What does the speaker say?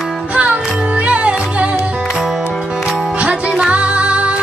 하루에게 하지마.